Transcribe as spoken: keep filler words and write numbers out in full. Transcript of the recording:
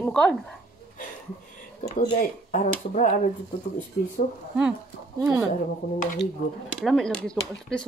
Mukha. Katuday, araw sobra, araw dito itong espiso. Hmm. Mm. Araw ko nang nahigot. Lami lagi itong espresso.